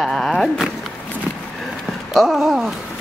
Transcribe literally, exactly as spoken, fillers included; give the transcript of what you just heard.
Bag. Oh.